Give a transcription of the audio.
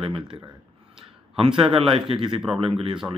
मिलती रहे। हमसे अगर लाइफ के किसी प्रॉब्लम के लिए सॉल्यूशन।